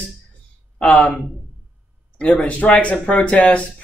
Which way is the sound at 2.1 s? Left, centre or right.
Left.